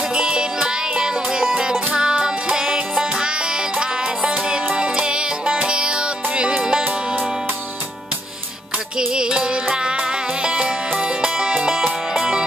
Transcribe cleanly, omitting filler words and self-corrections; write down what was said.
Crooked man with a complex mind, I slipped and fell through crooked lines.